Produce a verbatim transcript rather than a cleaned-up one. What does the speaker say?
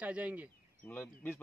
आ जाएंगे। मतलब बीस।